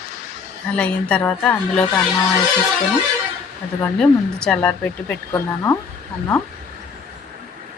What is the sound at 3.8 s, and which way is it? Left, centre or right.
Speech, centre.